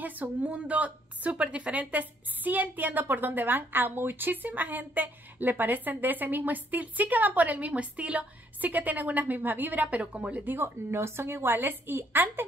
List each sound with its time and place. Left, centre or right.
0.0 s a woman's voice: right
10.4 s a woman's voice: right